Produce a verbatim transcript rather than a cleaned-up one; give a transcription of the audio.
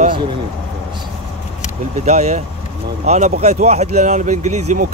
يصير هني. بالبداية أنا بقيت واحد لأن أنا بالإنجليزي مو.